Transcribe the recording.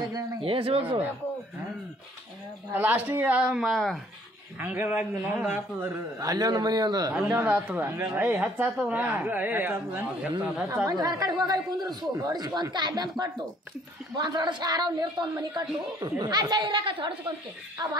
ಏನ್ ಸಿಗ್ಬೇಕು? ಲಾಸ್ಟಿಗೆ? ಹಂಗದಾಗ ಇನ್ನೊಂದು ಆತದ. ಅಲ್ಲೊಂದು ಮನಿ ಒಂದು. ಅಲ್ಲೊಂದು ಆತದ. ಏಯ್, ಹೆಚ್ಚ ಆತದ. ಮಂದಿ ಹೊರಕಡೆ ಹೋಗಿ ಕುಂದ್ರು ಹೊಡಿಸ್ಕೊಂತ ಅಲ್ಲೊಂದು ಕಟ್ಟು ಬಂದ್ ಹೊಡಸ್ ಯಾರೋ ನೀರ್ ತಂದ್ ಮನಿ ಕಟ್ಟು, ಅಲ್ಲೇ ಇರಕತ್ ಹೊಡಸ್ಕೊಂತ. ಆ.